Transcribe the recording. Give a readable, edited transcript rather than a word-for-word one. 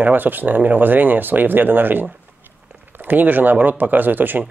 Собственное мировоззрение, свои взгляды на жизнь. Книга же, наоборот, показывает очень